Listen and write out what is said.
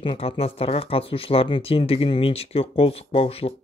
Қатынастарға қатысушылардың теңдігін, меншікке қол сұқпаушылық.